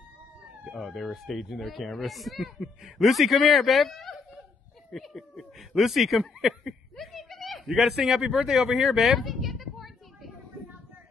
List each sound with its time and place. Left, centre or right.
0.7 s speech: centre
5.7 s snicker: centre